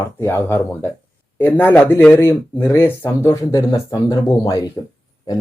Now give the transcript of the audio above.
വാർത്തയാകാറുമുണ്ട്. എന്നാൽ അതിലേറെയും നിറയെ സന്തോഷം തരുന്ന സന്ദർഭവുമായിരിക്കും.